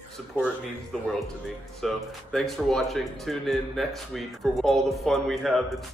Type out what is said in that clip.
Support means the world to me. So thanks for watching. Tune in next week for all the fun we have.